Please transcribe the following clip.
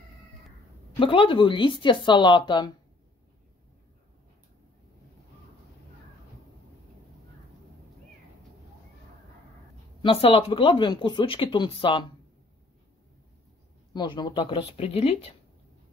Выкладываю листья салата. На салат выкладываем кусочки тунца. Можно вот так распределить.